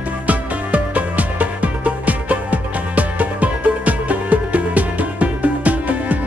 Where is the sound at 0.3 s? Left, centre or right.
Right.